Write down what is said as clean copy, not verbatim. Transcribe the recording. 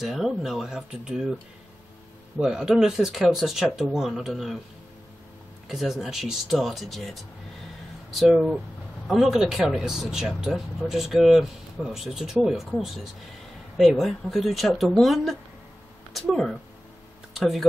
Down. Now I have to do... Well, I don't know if this counts as chapter 1, I don't know. Because it hasn't actually started yet. So, I'm not going to count it as a chapter. I'm just going to... Well, it's a tutorial, of course it is. Anyway, I'm going to do chapter 1 tomorrow. Hope you guys